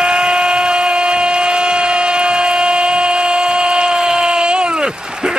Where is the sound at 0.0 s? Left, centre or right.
Right.